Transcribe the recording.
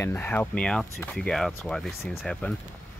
Can help me out to figure out why these things happen.